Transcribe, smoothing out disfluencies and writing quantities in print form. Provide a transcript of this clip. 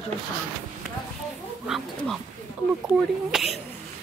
Mom, I'm recording.